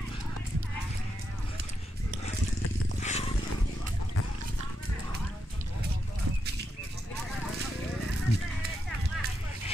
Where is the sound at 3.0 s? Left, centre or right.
Centre.